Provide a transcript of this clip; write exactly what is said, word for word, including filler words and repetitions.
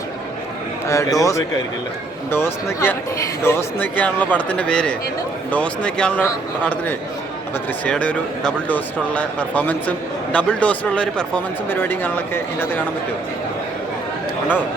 Dose break ആയിരിക്കും അല്ലേ? Dose എന്നൊക്കെയാ dose എന്നൊക്കെയാണല്ലോ പടത്തിന്റെ പേര്. ഡോസ് എന്നൊക്കെയാണല്ലോ പടത്തിന്റെ. അപ്പോൾ തൃഷയുടെ ഒരു ഡബിൾ ഡോസിലുള്ള പെർഫോമൻസും ഡബിൾ ഡോസിലുള്ള ഒരു പെർഫോമൻസും പരിപാടിയും കാര്യങ്ങളൊക്കെ ഇതിന്റെ അകത്ത് കാണാൻ പറ്റുമോ? ഉണ്ടോ?